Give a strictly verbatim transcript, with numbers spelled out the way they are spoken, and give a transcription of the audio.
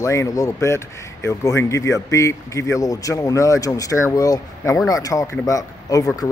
Lane a little bit. It'll go ahead and give you a beep, give you a little gentle nudge on the steering wheel. Now, we're not talking about overcorrecting.